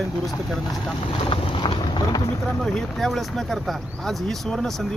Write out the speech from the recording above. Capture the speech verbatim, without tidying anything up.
दुरुस्त करण्याचं काम केलं. परंतु मित्रांनो, हे त्यावेळेस न करता आज ही सुवर्ण संधी.